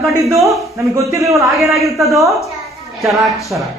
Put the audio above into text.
ಕಂಡಿದ್ದು ನಮಗೆ ಗೊತ್ತಿರ್ಲಿಲ್ವಲ್ಲ, ಆಗೇನಾಗಿರ್ತದೋ? ಚರಾಕ್ಷರ.